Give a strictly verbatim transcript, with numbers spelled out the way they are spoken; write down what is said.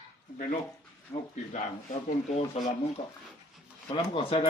มันเป็นนกนกปีกด่างแต่ต้นโตสลับมันก็ สลับมันก็ใส่ได้